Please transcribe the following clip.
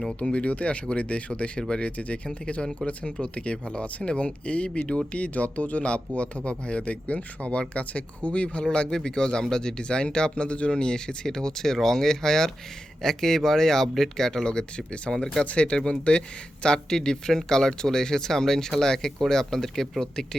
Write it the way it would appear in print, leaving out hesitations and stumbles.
নতুন ভিডিওতে। আশা করি দেশ ও দেশের বাইরে যে যেখান থেকে জয়েন করেছেন প্রত্যেকেই ভালো আছেন এবং এই ভিডিওটি যতজন আপু অথবা ভাইয়া দেখবেন সবার কাছে খুবই ভালো লাগবে, because আমরা যে ডিজাইনটা আপনাদের জন্য নিয়ে এসেছি এটা হচ্ছে রঙে হায়ার একেবারে আপডেট ক্যাটালগের থ্রি পিস। আমাদের কাছে এটার মধ্যে চারটি ডিফারেন্ট কালার চলে এসেছে। আমরা ইনশাল্লাহ এক এক করে আপনাদেরকে প্রত্যেকটি